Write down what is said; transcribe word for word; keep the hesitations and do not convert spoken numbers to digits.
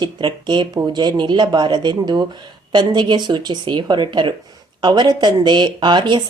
ಚಿತ್ರಕ್ಕೆ ಪೂಜೆ ನಿಲ್ಲಬಾರದೆಂದು ತಂದೆಗೆ ಸೂಚಿಸಿ ಹೊರಟರು. ಅವರ ತಂದೆ ಆರ್ಯ.